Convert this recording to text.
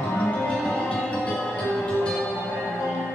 (no speech)